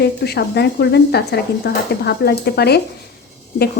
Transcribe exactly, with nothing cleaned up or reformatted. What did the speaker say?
একটু সাবধানে খুলবেন, তাছাড়া কিন্তু হাতে ভাপ লাগতে পারে। দেখুন।